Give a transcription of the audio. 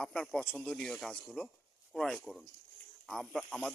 আপনার পছন্দনীয় গাছগুলো ক্রয় করুন। আমাদের।